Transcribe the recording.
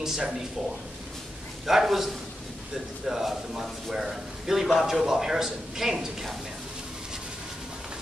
1974. That was the month where Billy Bob Joe Bob Harrison came to Camp Mann.